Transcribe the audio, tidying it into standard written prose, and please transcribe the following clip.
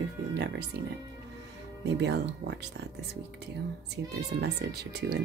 If you've never seen it. Maybe I'll watch that this week too. See if there's a message or two in.